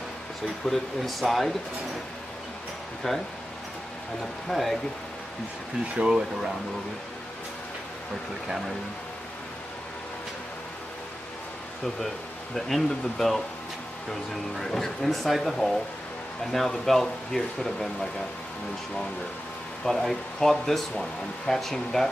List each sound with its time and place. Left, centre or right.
0.7 s speech: centre
3.0 s speech: centre
4.5 s speech: centre
5.9 s speech: centre
12.5 s speech: centre
19.8 s speech: centre